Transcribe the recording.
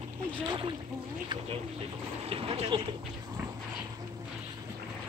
Hi, Joe, big boy. Watch out. Watch out.